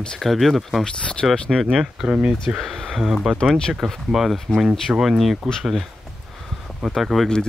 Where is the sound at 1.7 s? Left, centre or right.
Centre.